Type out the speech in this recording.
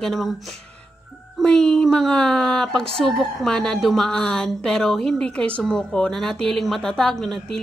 Namang may mga pagsubok man na dumaan, pero hindi kayo sumuko, nanatiling matatag, nanatiling